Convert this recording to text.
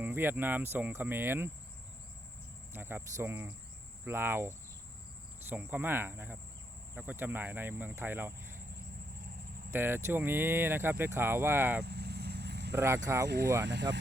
เวียดนามส่งเขมร นะครับส่ง ลาว ส่งพม่านะครับ แล้วก็จำหน่ายในเมืองไทยเรา แต่ช่วงนี้นะครับได้ข่าวว่า ราคาอัวนะครับ